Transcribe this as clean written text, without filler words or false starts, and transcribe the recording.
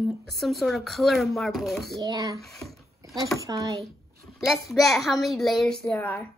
Some sort of color marbles. Yeah. Let's try. Let's bet how many layers there are.